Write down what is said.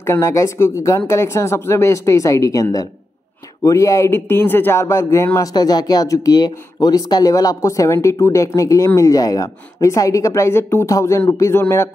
करना गाइस, क्योंकि gun collection सबसे बेस्ट है इस आईडी के अंदर। और ये आईडी 3 से 4 बार ग्रैंड मास्टर जाके आ चुकी है और इसका लेवल आपको 72 देखने के लिए मिल जाएगा। इस आईडी का प्राइस है 2000 रुपीज़ और मेरा।